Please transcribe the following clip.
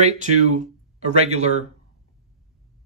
Straight to a regular.